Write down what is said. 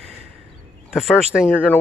The first thing you're going to